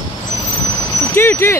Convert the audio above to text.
Do